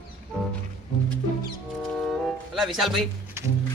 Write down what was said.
અલા વિશાલભાઈ.